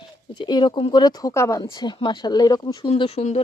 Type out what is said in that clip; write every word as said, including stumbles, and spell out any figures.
যে এরকম করে থোকা বাঁধছে মাশাআল্লাহ, এরকম সুন্দর সুন্দর।